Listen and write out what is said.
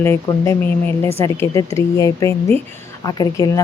లేకుండే. మేము వెళ్ళేసరికి అయితే 3 అయిపోయింది. అక్కడికి వెళ్ళిన.